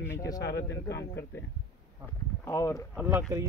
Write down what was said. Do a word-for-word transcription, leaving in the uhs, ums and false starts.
में के सारा दिन काम करते हैं और अल्लाह करीम।